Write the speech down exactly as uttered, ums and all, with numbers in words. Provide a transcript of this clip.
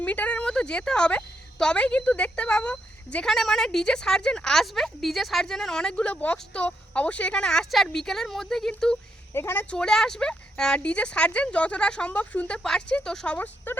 মিটারের মতো যেতে হবে, তবেই কিন্তু দেখতে পাবো যেখানে মানে ডিজে সার্জেন আসবে। ডিজে সার্জেনের অনেকগুলো বক্স তো অবশ্যই এখানে আসছে, আর বিকেলের মধ্যে কিন্তু এখানে চলে আসবে ডিজে সার্জেন, যতটা সম্ভব শুনতে পারছি। তো সমস্তটা।